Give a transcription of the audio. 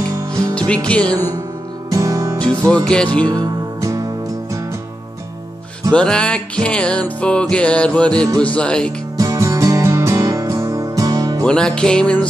To begin to forget you, but I can't forget what it was like when I came in.